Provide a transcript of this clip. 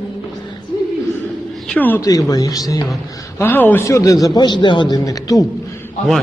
Чого ти їх боїшся, Іван? Ага, ось сюди, бачиш, де годинник? Тут.